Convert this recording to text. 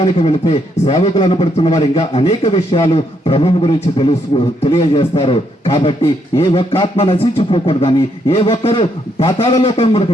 వెళితే సేవకులు అనబడుతున్న వారు ఇంకా అనేక విషయాలు ప్రభువు గురించి తెలియజేస్తారు. కాబట్టి ఏ ఒక్క ఆత్మ నశించిపోకూడదని, ఏ ఒక్కరు పాతాళలోకమునకు.